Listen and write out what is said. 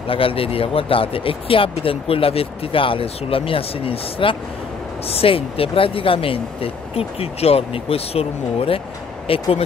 La galleria, guardate, e chi abita in quella verticale sulla mia sinistra sente praticamente tutti i giorni questo rumore, è come